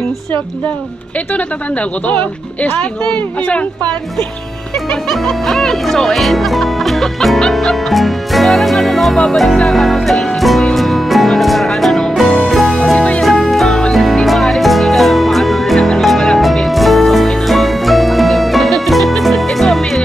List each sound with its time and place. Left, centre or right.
1.3 s speech: left
5.1 s speech: centre
7.5 s music: centre
9.1 s speech: centre
9.6 s music: centre